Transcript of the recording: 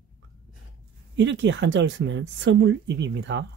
이렇게 한자를 쓰면 서물입입니다.